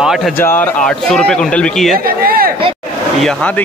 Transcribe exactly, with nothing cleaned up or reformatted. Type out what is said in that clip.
आठ हजार आठ सौ रुपये क्विंटल बिकी है। यहाँ।